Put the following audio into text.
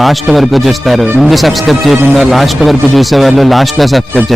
Last వరకు చూస్తారు. ముందు సబ్స్క్రైబ్ చేయకుండా లాస్ట్ వరకు చూసే వాళ్ళు లాస్ట్ లో సబ్స్క్రైబ్.